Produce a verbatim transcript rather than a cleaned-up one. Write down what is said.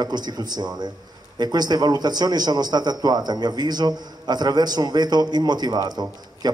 Costituzione. E queste valutazioni sono state attuate, a mio avviso, attraverso un veto immotivato, che ha